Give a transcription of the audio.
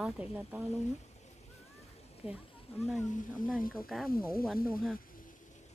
Thiệt là to luôn á. Kìa, ông đang câu cá, ông ngủ của anh luôn ha.